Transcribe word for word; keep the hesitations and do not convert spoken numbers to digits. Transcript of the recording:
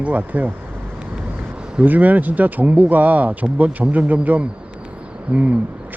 것 같아요. 요즘에는 진짜 정보가 점점 점점 점점 음,